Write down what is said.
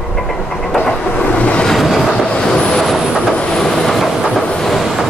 (no speech)